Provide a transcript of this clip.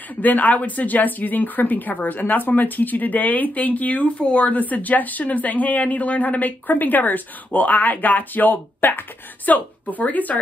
Then I would suggest using crimping covers, and that's what I'm gonna teach you today. Thank you for the suggestion of saying, hey, I need to learn how to make crimping covers. Well, I got your back. So before we get started,